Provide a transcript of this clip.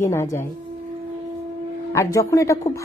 না যায়। আর যখন এটা খুব